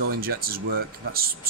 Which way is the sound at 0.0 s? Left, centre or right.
Right.